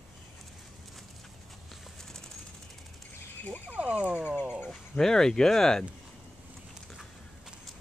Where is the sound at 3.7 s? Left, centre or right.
Right.